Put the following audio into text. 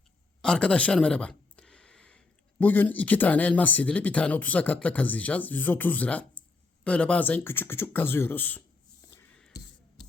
Arkadaşlar merhaba. Bugün iki tane elmas yedili, bir tane 30'a katla kazıyacağız. 130 lira. Böyle bazen küçük küçük kazıyoruz.